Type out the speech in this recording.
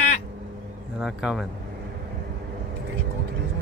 They're not coming. Think I should go to those ones?